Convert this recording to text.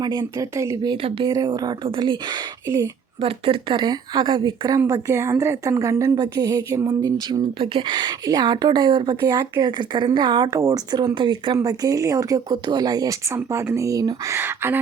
ಮಾಡಿ ಅಂತ ಹೇಳ್ತಾ ಇಲ್ಲಿ ವೇದ ಬೇರೆಯವರ ಆಟೋದಲ್ಲಿ ಇಲ್ಲಿ ಬರ್ತಿರ್ತಾರೆ. ಆಗ ವಿಕ್ರಮ್ ಬಗ್ಗೆ, ಅಂದರೆ ತನ್ನ ಗಂಡನ ಬಗ್ಗೆ, ಹೇಗೆ ಮುಂದಿನ ಜೀವನದ ಬಗ್ಗೆ, ಇಲ್ಲಿ ಆಟೋ ಡ್ರೈವರ್ ಬಗ್ಗೆ ಯಾಕೆ ಕೇಳ್ತಿರ್ತಾರೆ ಅಂದರೆ, ಆಟೋ ಓಡಿಸ್ತಿರುವಂಥ ವಿಕ್ರಮ್ ಬಗ್ಗೆ ಇಲ್ಲಿ ಅವ್ರಿಗೆ ಕುತೂಹಲ, ಎಷ್ಟು ಸಂಪಾದನೆ, ಏನು ಹಣ.